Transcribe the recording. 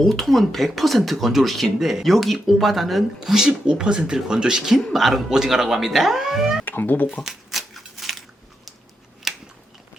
보통은 100% 건조를 시키는데 여기 오바다는 95%를 건조시킨 마른 오징어라고 합니다. 한번 먹어볼까?